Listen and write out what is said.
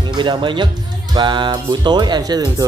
Những video mới nhất. Và buổi tối em sẽ thường thường.